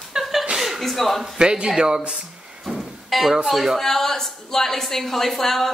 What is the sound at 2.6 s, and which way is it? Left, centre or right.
Music, centre.